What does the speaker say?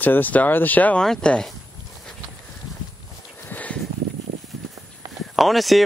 To the star of the show, aren't they? I want to see